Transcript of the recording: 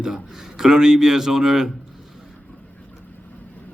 그런 의미에서 오늘.